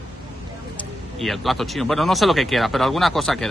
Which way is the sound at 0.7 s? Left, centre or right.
Centre.